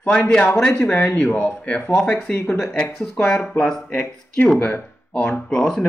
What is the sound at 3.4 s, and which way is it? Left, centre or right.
Speech, left.